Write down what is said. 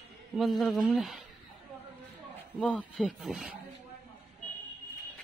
बंदर गमले बहुत फेंकते।